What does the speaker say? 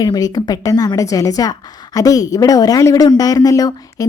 കഴിയുമ്പോഴേക്കും പെട്ടെന്ന് നമ്മുടെ ജലജ, അതെ ഇവിടെ ഒരാൾ ഇവിടെ ഉണ്ടായിരുന്നല്ലോ.